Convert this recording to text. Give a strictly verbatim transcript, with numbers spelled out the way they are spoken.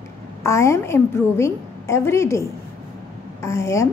I am improving every day. I am.